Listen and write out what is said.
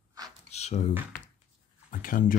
So I can